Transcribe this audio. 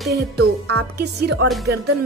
हैं तो आपके सिर और गर्दन।